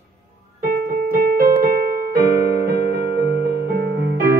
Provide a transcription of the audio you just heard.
(no speech)